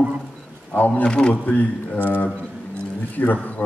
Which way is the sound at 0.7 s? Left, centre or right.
Left.